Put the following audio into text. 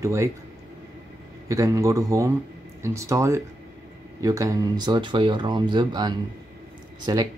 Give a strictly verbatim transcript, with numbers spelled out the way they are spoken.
To wipe, you can go to home, install, you can search for your ROM zip and select.